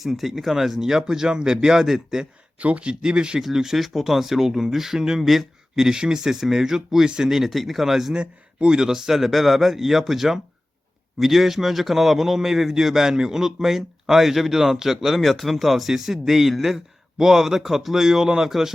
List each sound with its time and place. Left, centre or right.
0.0 s a man's voice: centre
2.6 s speech: right
3.0 s speech: right
3.4 s a man's voice: centre
5.2 s speech: centre
5.7 s a man's voice: right
8.2 s a man's voice: right
8.9 s a man's voice: centre